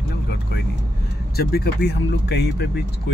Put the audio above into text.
God कोई नहीं। जब भी कभी हम लोग कहीं पे भी कोई।